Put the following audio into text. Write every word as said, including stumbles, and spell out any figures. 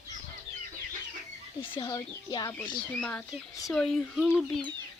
І сьогодні я буду знімати своїх голубів.